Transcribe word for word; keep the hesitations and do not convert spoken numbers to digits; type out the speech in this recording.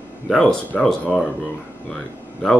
That was that was hard, bro. Like that.